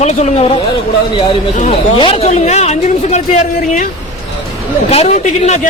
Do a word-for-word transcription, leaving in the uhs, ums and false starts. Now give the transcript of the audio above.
சொல்ல சொல்லுங்க அவரை. ஏறக்கூடாதுன்னு யாருமே சொல்லல. ஏற சொல்லுங்க. அஞ்சு நிமிஷம் கழிச்சு ஏறுங்கிறீங்க. கரூர் டிக்கெட் நான்.